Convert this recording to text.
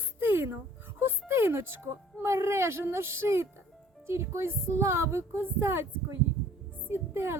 Хустино, хустиночко, мережено шита, тільки й слави козацької сідел.